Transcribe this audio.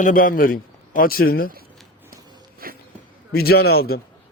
Ben vereyim. Aç elini. Bir can aldım.